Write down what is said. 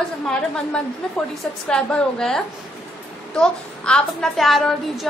हमारे 1 मंथ में 40 सब्सक्राइबर हो गए हैं। तो आप अपना प्यार और दीजिए।